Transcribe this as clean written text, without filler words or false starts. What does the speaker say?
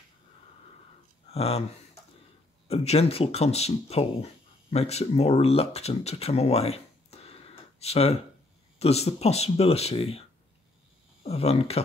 A gentle constant pull makes it more reluctant to come away. So there's the possibility of uncoupling.